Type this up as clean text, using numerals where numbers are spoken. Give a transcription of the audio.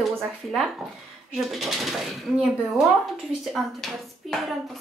Tyłu za chwilę, żeby to tutaj nie było. Oczywiście antyperspirant, to